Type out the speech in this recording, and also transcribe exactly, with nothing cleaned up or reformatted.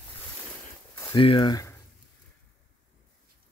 The uh,